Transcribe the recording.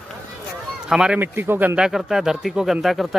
हमारे मिट्टी को गंदा करता है, धरती को गंदा करता है।